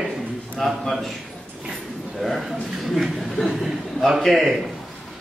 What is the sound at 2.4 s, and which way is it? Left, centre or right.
A man's voice, centre.